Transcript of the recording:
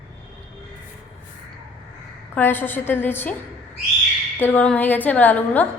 কড়াইয়ে সর্ষের তেল দিয়েছি, তেল গরম হয়ে গেছে। এবার আলুগুলো